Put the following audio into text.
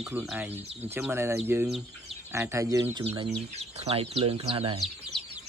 ខ្លួនឯងអញ្ចឹងមានន័យថាយើងអាចថាយើងចំណេញថ្លៃភ្លើងខ្លះដែរ។